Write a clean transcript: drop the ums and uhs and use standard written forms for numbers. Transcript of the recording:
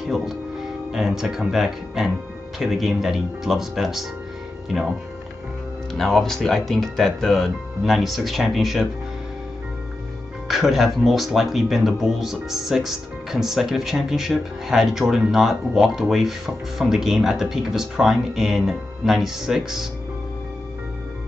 Killed, and to come back and play the game that he loves best, you know. Now, obviously, I think that the 96 championship could have most likely been the Bulls' sixth consecutive championship had Jordan not walked away from the game at the peak of his prime in 96.